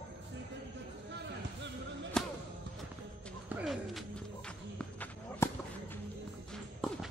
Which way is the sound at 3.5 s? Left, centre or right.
Centre.